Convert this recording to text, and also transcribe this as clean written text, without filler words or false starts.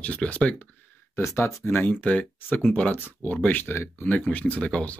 Acestui aspect. Testați înainte să cumpărați orbește în necunoștință de cauză.